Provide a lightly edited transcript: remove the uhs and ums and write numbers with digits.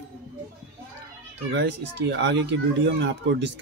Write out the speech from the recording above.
तो गाइस इसकी आगे की वीडियो मैं आपको।